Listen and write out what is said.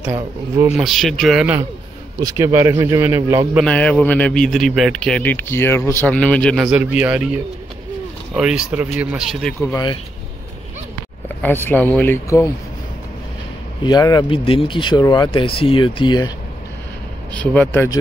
था। वो मस्जिद जो है ना, उसके बारे में जो मैंने व्लॉग बनाया है वो मैंने अभी इधर ही बैठ के एडिट किया है और वो सामने मुझे नज़र भी आ रही है। और इस तरफ ये मस्जिद कुबा है। अस्सलाम वालेकुम। यार अभी दिन की शुरुआत ऐसी ही होती है, सुबह तहज्जुद।